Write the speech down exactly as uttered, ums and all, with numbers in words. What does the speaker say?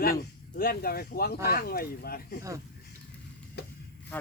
หนึ่ง เพื่อนก็ไปควงทางไว้อีกว่า เออ